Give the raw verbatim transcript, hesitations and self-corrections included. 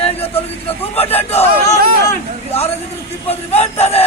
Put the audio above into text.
తొలగించిన సూపరింటెండెంట్, ఆరోగ్యశ్రీ సిబ్బందిని వెంటనే.